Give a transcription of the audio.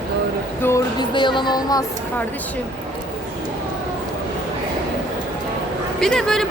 Doğru. Doğru, bizde yalan olmaz kardeşim. Bir de böyle.